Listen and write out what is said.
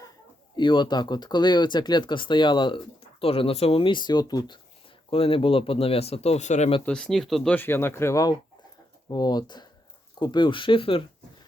І отак от. Коли оця клітка стояла теж на цьому місці, отут, коли не було поднавеса, то все время то сніг, то дощ, я накривав. От. Купив шифер.